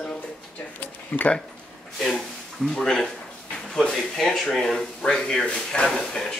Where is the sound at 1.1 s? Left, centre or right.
Left.